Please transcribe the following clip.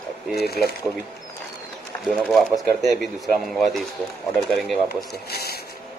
ये ग्लव्स को भी, दोनों को वापस करते हैं। अभी दूसरा मंगवाते, इसको ऑर्डर करेंगे वापस से।